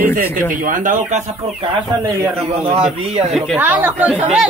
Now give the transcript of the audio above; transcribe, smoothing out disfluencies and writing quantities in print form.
Dice que yo he andado casa por casa, le dije a Ramón. Yo no sabía de lo que Ah, los consomés.